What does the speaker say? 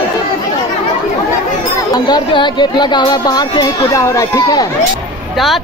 अंदर जो है गेट लगा हुआ है, बाहर से ही पूजा हो रहा है, ठीक है।